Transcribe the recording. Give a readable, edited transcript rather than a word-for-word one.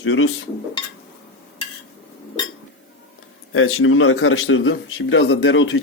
Diyoruz. Evet, şimdi bunları karıştırdım. Şimdi biraz da dereotu.